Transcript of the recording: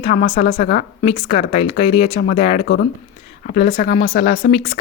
हा मसाला सगळा मिक्स करता येईल. कैरी याच्यामध्ये ॲड करून आपल्याला सगळा मसाला असं मिक्स.